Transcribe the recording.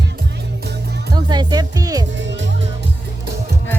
ต้องใส่ safety